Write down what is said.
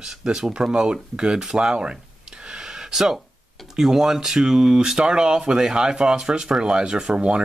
This will promote good flowering. So you want to start off with a high phosphorus fertilizer for 1 or